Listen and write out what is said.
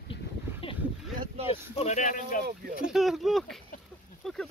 Jedna Pull it out and go. Look. Look at